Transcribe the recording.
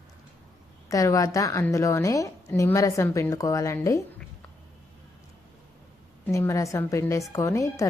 తర్వాత అందులోనే నిమ్మరసం పిండుకోవాలండి. నిమ్మరసం పిండేసుకొని.